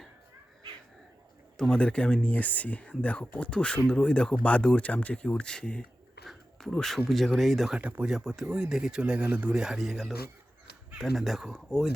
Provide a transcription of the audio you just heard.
তোমাদেরকে আমি নিয়ে এসেছি। দেখো কত সুন্দর, ওই দেখো বাদুড় চামচে কি উড়ছে, পুরো সবুজে করে। এই দেখো একটা প্রজাপতি ওই দেখে চলে গেল, দূরে হারিয়ে গেল, তাই না? দেখো ওই।